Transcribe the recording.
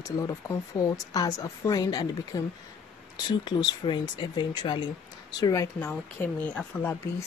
A lot of comfort as a friend, and they become two close friends eventually. So right now, Kemi Afolabi